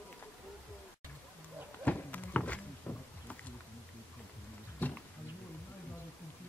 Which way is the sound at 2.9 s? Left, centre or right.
Left.